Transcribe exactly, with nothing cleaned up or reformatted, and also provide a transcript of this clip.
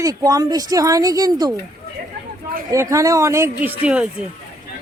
কম বৃষ্টি হয়নি কিন্তু, এখানে অনেক বৃষ্টি হয়েছে।